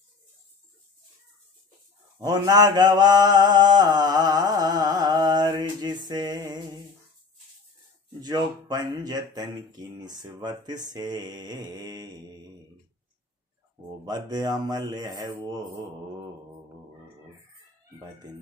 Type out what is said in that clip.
हो नागवार जिसे जो पंजतन की निस्बत से, वो बद अमल है वो बद।